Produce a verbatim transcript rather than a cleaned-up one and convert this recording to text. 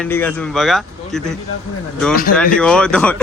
कसून बघा किती दोन पॅन्टी हो दोन.